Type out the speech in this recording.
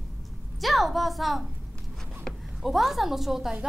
じゃあおばあさん、おばあさんの正体が。